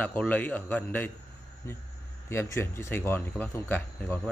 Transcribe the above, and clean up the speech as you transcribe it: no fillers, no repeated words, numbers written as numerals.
Có lấy ở gần đây nhé, thì em chuyển cho Sài Gòn thì các bác thông cảm. Sài Gòn các bác.